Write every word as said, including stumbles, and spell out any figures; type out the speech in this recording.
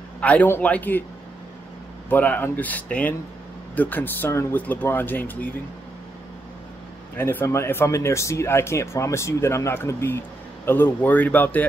I don't like it, but I understand the concern with LeBron James leaving. And if I'm if I'm in their seat, I can't promise you that I'm not gonna be a little worried about that.